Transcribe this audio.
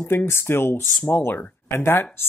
Something still smaller, and that